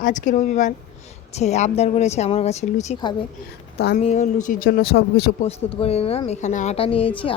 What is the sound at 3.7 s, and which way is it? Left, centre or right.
Speech, left.